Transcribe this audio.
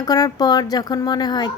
করার পর যখন মনে হয়।